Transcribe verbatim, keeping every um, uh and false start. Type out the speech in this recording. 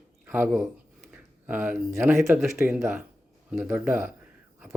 ಹಾಗೂ ಜನಹಿತ ದೃಷ್ಟಿಯಿಂದ ಒಂದು ದೊಡ್ಡ.